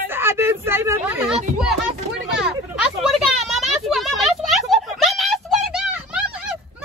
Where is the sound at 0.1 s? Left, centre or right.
Centre.